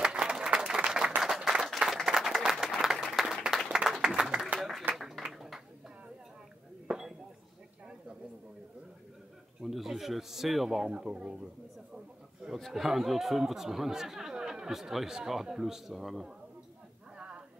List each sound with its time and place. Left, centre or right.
0.0 s applause: centre
4.6 s a sound: centre
6.9 s clink: centre
9.6 s a sound: centre
10.8 s speech: centre
12.5 s speech: centre